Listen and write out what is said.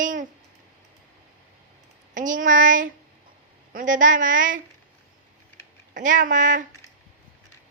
ง มันยิงไหม มันจะได้ไหม อันเนี้ยมา